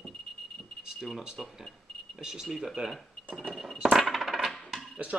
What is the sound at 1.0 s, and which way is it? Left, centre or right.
Speech, centre.